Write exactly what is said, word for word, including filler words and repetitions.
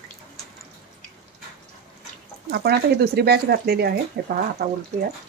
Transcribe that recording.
आपण आता ही दुसरी बॅच घातलेली आहे. हे पहा, आता उलटूया.